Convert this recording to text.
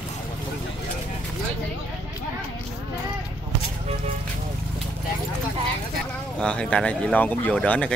Hiện tại là chị Loan cũng vừa đến.